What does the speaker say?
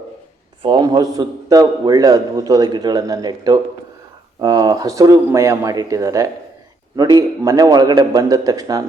Farm house ಸುತ್ತ ಒಳ್ಳೆ ಅದ್ಭುತವಾದ ಗಿಡಗಳನ್ನು ನೆಟ್ಟು ಹಸಿರುಮಯ ಮಾಡಿಟ್ಟಿದ್ದಾರೆ. ನೋಡಿ, ಮನೆ ಒಳಗಡೆ ಬಂದ ತಕ್ಷಣ.